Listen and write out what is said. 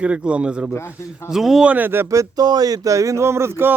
Реклами зробив. Дзвоните, питаєте, він вам розкаже.